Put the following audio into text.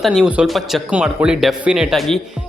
ನೀವು ಸ್ವಲ್ಪ ಚೆಕ್ ಮಾಡ್ಕೊಳ್ಳಿ. ಡೆಫಿನೆಟ್ ಆಗಿ.